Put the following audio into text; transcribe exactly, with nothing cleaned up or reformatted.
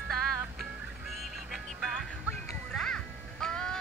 Pili ng iba, uy mura.